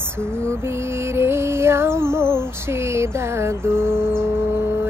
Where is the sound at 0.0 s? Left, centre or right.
Right.